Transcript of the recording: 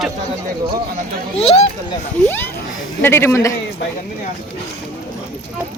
ನಡೀರಿ ಮುಂದೆ.